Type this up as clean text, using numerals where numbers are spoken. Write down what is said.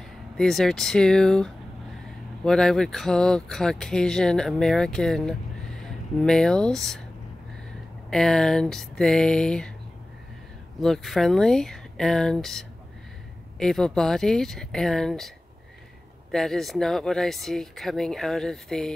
These are two what I would call Caucasian American males, and they look friendly and able-bodied, and that is not what I see coming out of the